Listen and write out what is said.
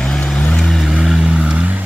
(no speech)